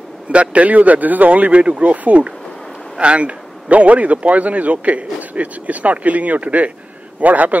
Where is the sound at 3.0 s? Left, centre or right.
Right.